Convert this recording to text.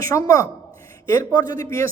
সম্ভব? এরপর যদি